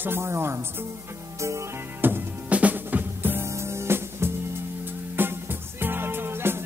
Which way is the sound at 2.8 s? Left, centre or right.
Right.